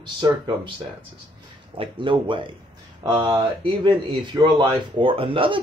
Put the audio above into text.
circumstances. Like, no way. Even if your life or another